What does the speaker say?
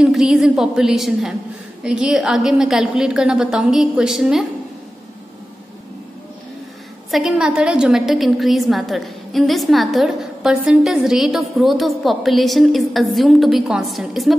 Increase in population है। ये आगे मैं कैलकुलेट करना बताऊंगी एक क्वेश्चन में। सेकेंड मेथड है geometric increase method. In this method percentage rate of growth of population is assumed to be constant. इसमें